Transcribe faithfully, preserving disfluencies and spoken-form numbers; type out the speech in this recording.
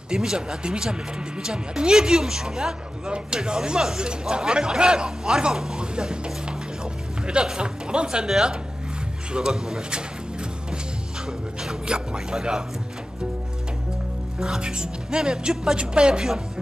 Demeyeceğim ya, demeyeceğim Meftun, demeyeceğim ya. Niye diyormuşum ya? Ulan belanı mı? Arif abi. Vedat tamam, tamam sen de ya. Kusura bakma Mert. Yapmayın. Hadi abi. Ne yapıyorsun? Ne mi? Cüppa cüppa yapıyorum.